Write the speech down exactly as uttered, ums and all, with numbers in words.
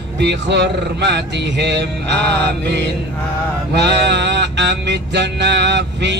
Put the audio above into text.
Bi hurmatihim amin. Wa amitna fi.